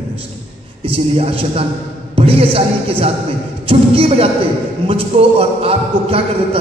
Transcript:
उसकी। इसीलिए आज शैतान बड़ी आसानी के साथ में चुटकी बजाते मुझको और आपको क्या कर देता।